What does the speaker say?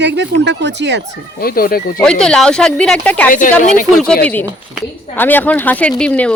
দেখবে কোনটা কচি আছে। ওই তো ওটা কচি। ওই তো লাউ শাক দিন একটা, ক্যাপসিকাম দিন, ফুলকপি দিন। আমি এখন হাঁসের ডিম নেব।